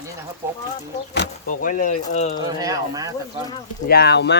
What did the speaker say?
นี่นะเขาปก ปกไว้เลย เออ เออ ให้เอามาสักก้อน ยาวมาก